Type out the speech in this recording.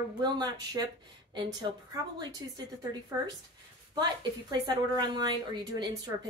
Will not ship until probably Tuesday the 31st. But if you place that order online or you do an in-store